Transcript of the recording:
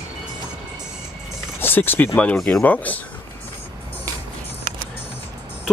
6-speed manual gearbox.